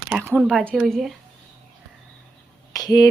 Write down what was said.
এখন বাজে ওই যে খেয়ে।